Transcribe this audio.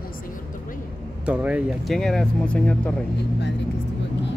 Monseñor Torrella. Torrella. ¿Quién era Monseñor Torrella? El padre que estuvo aquí.